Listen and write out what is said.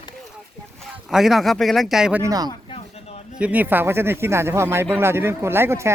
เอาพี่น้องครับ เป็นกำลังใจเพิ่นพี่น้อง คลิปนี้ฝากไว้ส่ำนี้ คลิปหน้าจะพ้อใหม่ เบิ่งแล้วอย่าลืมกดไลค์กดแชร์